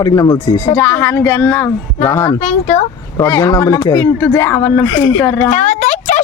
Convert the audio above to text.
সঠিক নাম বলছিস? রাহান গান নাম। রাহান। পিন্টু। তোর অরিজিনাল নাম বলে কি হবে? পিন্টু দে, আমার নাম পিন্টু আর রাহান। এবার দেখছো।